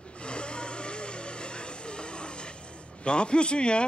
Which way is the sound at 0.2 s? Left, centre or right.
Left.